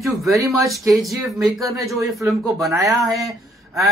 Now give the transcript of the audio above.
You very much KGF maker ने जो ये फिल्म को बनाया है।